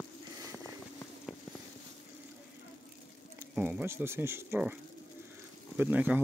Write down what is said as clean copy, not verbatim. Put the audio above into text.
О, бачите, зовсім інша справа. Видно, яка.